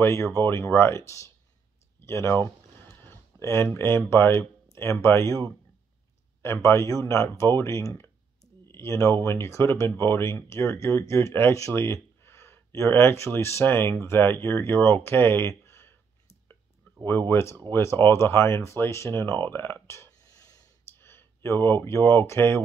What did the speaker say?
Your voting rights, you know, and by you not voting, you know, when you could have been voting, you're actually saying that you're okay with all the high inflation and all that. You're okay.